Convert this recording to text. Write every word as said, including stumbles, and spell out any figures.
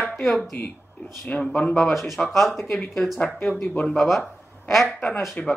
চারটে অবধি বন বাবা, সে সকাল থেকে বিকেল চারটে অবধি বন বাবা একটানা সেবা।